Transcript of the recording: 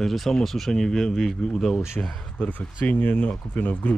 Także samo suszenie wierzby udało się perfekcyjnie, no a kupione w grudniu.